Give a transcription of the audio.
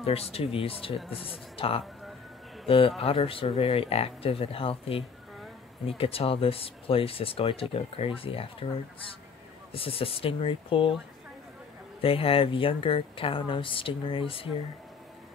There's two views to it. This is the top. The otters are very active and healthy, and you could tell this place is going to go crazy afterwards. This is a stingray pool. They have younger cownose stingrays here.